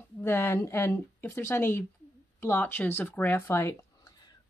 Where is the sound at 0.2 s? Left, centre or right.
Left.